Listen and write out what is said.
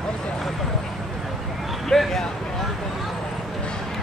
Yeah.